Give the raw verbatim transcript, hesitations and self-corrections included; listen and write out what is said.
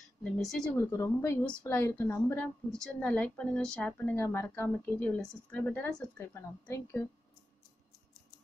இந்த மெசேஜ் உங்களுக்கு ரொம்ப யூஸ்ஃபுல்லாக இருக்கும் நம்புறேன். பிடிச்சிருந்தா லைக் பண்ணுங்கள், ஷேர் பண்ணுங்கள். மறக்காம கீழே உள்ள சப்ஸ்கிரைப் பட்டனை சப்ஸ்கிரைப் பண்ணுங்க. Thank you.